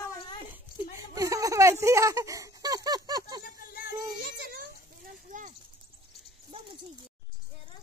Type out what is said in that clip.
वैसे यार।